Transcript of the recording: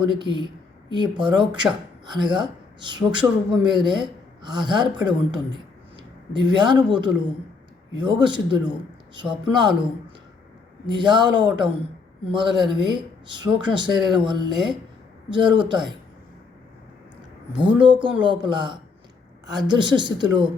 ఉనికి ఈ పరోక్ష అనగా సూక్ష్మ రూపం మీదనే ఆధారపడి ఉంటుంది. దివ్యానుభూతులు, యోగసిద్ధులు, స్వప్నాలు నిజాలవటం మొదలైనవి సూక్ష్మ శరీరం వల్లనే జరుగుతాయి. భూలోకం లోపల అదృశ్య స్థితిలో.